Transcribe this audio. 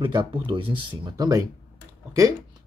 Multiplicar por 2 em cima também, ok?